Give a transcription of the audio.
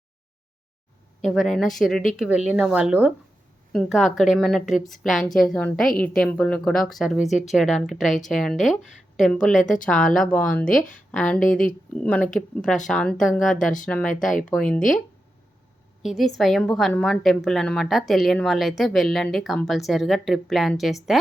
ఎవరైనా షిరిడికి వెళ్ళిన వాళ్ళు ఇంకా అక్కడ ఏమైనా ట్రిప్స్ ప్లాన్ చేసి ఉంటే ఈ టెంపుల్ని కూడా ఒకసారి విజిట్ చేయడానికి ట్రై చేయండి. టెంపుల్ అయితే చాలా బాగుంది. అండ్ ఇది మనకి ప్రశాంతంగా దర్శనం అయితే అయిపోయింది. ఇది స్వయంభూ హనుమాన్ టెంపుల్ అనమాట. తెలియని వాళ్ళైతే వెళ్ళండి కంపల్సరీగా ట్రిప్ ప్లాన్ చేస్తే.